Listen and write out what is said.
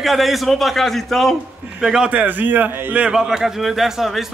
Cara, é isso, vamos pra casa então. Pegar o Tezinha, levar pra casa de novo. Dessa vez.